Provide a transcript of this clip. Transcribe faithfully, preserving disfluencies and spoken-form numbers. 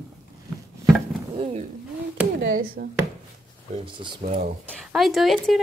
Uy, ¿qué era eso? It's the smell. Ay, todavía estoy.